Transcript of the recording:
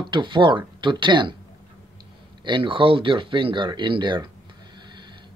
To 4 to 10 and hold your finger in there.